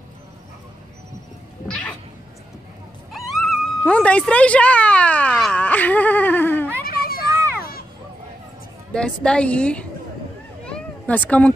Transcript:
1, 2, 3, já! Desce daí. Nós ficamos um